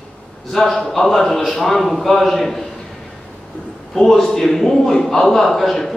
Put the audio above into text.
Zašto? Allah dželle šanuhu kaže, post je moj, Allah kaže,